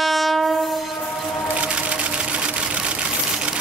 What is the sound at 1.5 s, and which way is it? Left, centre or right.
Sewing machine, centre.